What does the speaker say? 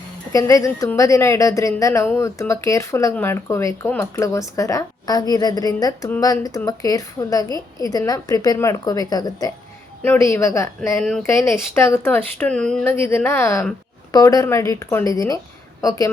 ಯಾಕೆಂದರೆ ಇದನ್ನು ತುಂಬ ದಿನ ಇಡೋದ್ರಿಂದ ನಾವು ತುಂಬ ಕೇರ್ಫುಲ್ಲಾಗಿ ಮಾಡ್ಕೋಬೇಕು ಮಕ್ಳಿಗೋಸ್ಕರ ಆಗಿರೋದ್ರಿಂದ ತುಂಬ ಅಂದರೆ ತುಂಬ ಕೇರ್ಫುಲ್ಲಾಗಿ ಇದನ್ನು ಪ್ರಿಪೇರ್ ಮಾಡ್ಕೋಬೇಕಾಗುತ್ತೆ. ನೋಡಿ, ಇವಾಗ ನನ್ನ ಕೈಲಿ ಎಷ್ಟಾಗುತ್ತೋ ಅಷ್ಟು ನುಣ್ಣಗೆ ಇದನ್ನು ಪೌಡರ್ ಮಾಡಿ ಇಟ್ಕೊಂಡಿದ್ದೀನಿ. ಓಕೆ.